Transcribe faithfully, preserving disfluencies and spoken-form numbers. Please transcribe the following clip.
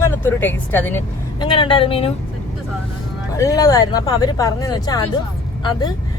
അങ്ങനത്തെ ഒരു ടേസ്റ്റ് അതിന്. എങ്ങനെ ഉണ്ടായിരുന്നു മീനു? നല്ലതായിരുന്നു. അപ്പൊ അവര് പറഞ്ഞതെന്ന് വെച്ചാൽ അത് അത്.